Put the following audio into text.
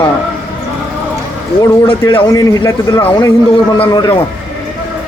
ಓಡ್ ಓಡತ್ತೇಳಿ ಅವನೇನು ಹಿಡ್ಲತ್ತಿದ್ರಲ್ಲ, ಅವನೇ ಹಿಂದೆ ಹೋಗಿ ಬಂದ ನೋಡ್ರಿ ಅವ.